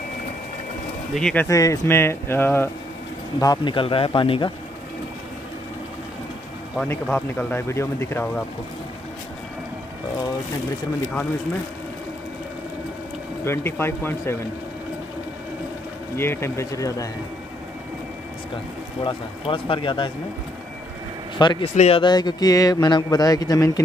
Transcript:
देखिए कैसे इसमें भाप निकल रहा है, पानी का भाप निकल रहा है, वीडियो में दिख रहा होगा आपको। और टेम्परेचर में दिखा दूँ, इसमें 25.7 ये टेम्परेचर ज़्यादा है इसका, थोड़ा सा फ़र्क ज़्यादा है इसमें। फ़र्क इसलिए ज़्यादा है क्योंकि ये मैंने आपको बताया कि ज़मीन के